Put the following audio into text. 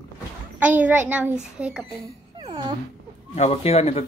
And he's right now he's hiccuping. अब के गर्ने त?